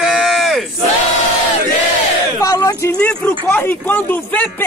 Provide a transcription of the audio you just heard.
Sangue! Falou de livro, corre quando vê.